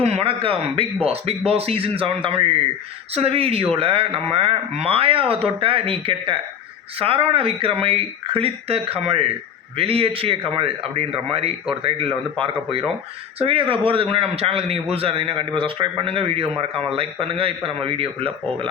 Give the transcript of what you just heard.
வணக்கம். Bigg Boss season 7 Tamil. So இந்த வீடியோவில் நம்ம மாயாவை தொட்ட நீ கெட்ட, சரவண விக்ரமை கிழித்த கமல், வெளியேற்றிய கமல் அப்படின்ற மாதிரி ஒரு டைட்டிலில் வந்து பார்க்க போகிறோம். ஸோ வீடியோக்குள்ளே போகிறதுக்கு முன்னாடி நம்ம சேனலுக்கு நீங்கள் புதுசாக இருந்தீங்கன்னா கண்டிப்பாக சப்ஸ்கிரைப் பண்ணுங்கள், வீடியோ மறக்காமல் லைக் பண்ணுங்கள். இப்போ நம்ம வீடியோக்குள்ளே போகலாம்.